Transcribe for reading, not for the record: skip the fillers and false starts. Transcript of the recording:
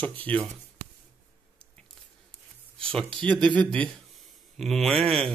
Isso aqui, ó. Isso aqui é DVD. Não é.